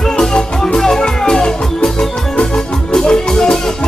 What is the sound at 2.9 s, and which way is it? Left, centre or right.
Music, centre.